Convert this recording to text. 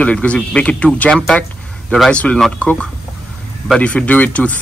Because if you make it too jam-packed, the rice will not cook. But if you do it too